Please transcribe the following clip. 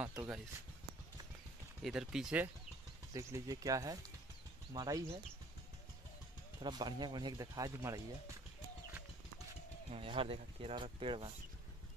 हाँ तो गाइस इधर पीछे देख लीजिए क्या है, मड़ई है। थोड़ा बढ़िया बढ़िया दिखा दी मड़ैया। हाँ, यहाँ देखा केरा का पेड़ बा।